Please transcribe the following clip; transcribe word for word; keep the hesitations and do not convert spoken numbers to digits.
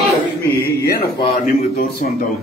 ಲಕ್ಷ್ಮಿ ಏನಪ್ಪಾ ನಿಮ್ಗೆ ತೋರಿಸುವಂತ.